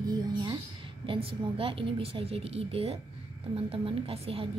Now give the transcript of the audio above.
Videonya, dan semoga ini bisa jadi ide teman-teman kasih hadiah.